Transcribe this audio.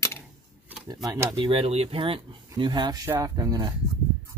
That might not be readily apparent. New half shaft, I'm gonna